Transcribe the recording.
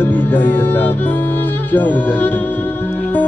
Lebih dari dendam, jauh dari benci.